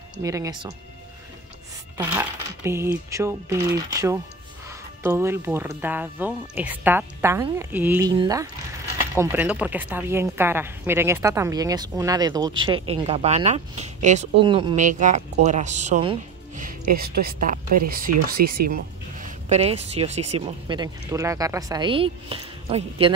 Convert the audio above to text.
Miren eso. Está bello, bello. Todo el bordado. Está tan linda. Comprendo por qué está bien cara. Miren, esta también es una de Dolce & Gabbana. Es un mega corazón. Esto está preciosísimo. Preciosísimo. Miren, tú la agarras ahí. Ay, tiene